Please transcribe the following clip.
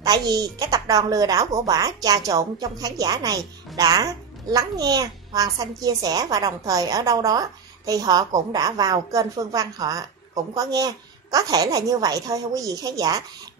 Tại vì cái tập đoàn lừa đảo của bả trà trộn trong khán giả này đã lắng nghe Hoàng Xanh chia sẻ, và đồng thời ở đâu đó thì họ cũng đã vào kênh Phương Văn, họ cũng có nghe. Có thể là như vậy thôi quý vị khán giả.